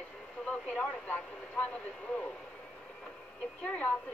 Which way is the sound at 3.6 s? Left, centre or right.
Left.